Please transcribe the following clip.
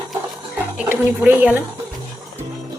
একটুখানি পুড়েই গেল।